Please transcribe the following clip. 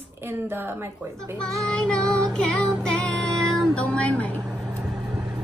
In the microwave, bitch. The final countdown. Don't mind me.